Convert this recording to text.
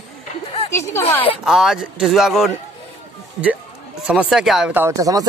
कृष्ण कुमार। आज टिसुआ को समस्या क्या है बताओ। अच्छा, समस्या।